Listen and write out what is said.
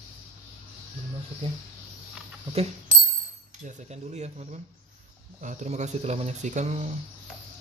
Belum masuk ya. Oke. Ya, sekian dulu ya teman-teman. Terima kasih telah menyaksikan.